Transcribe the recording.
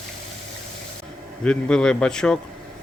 Відбили бачок.